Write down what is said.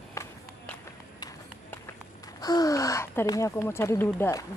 Tadinya aku mau cari duda.